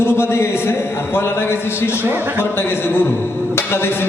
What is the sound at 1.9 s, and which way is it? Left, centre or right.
Speech, right.